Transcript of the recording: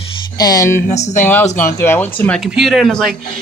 And that's the thing I was going through. I went to my computer and I was like,